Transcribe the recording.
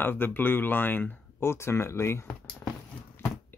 Of the blue line ultimately.